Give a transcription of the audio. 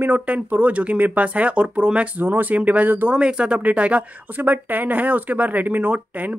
Note 10 Pro जो कि मेरे पास है और Pro Max दोनों सेम डिवाइस है, दोनों में एक साथ अपडेट आएगा। उसके बाद 10 है, उसके बाद Redmi Note 10।